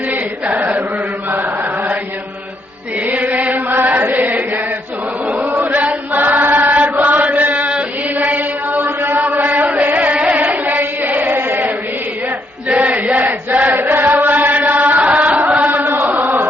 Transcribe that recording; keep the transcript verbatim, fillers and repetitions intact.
தருள் மாயம் திருமருக சூரன் மார்போடு இலை உருவ வேலையேவிய ஜெய சரவணாமனோ.